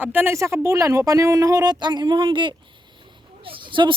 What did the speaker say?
Abta na isa ka bulan, wa pa nimo nahurot ang imuhang gi.